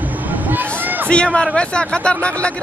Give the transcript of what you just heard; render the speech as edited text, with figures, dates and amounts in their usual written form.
CMR को ऐसा खतरनाक लग।